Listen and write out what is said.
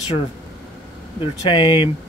They're tame.